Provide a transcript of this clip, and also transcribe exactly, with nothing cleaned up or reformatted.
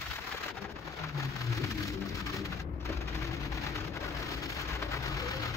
(no speech)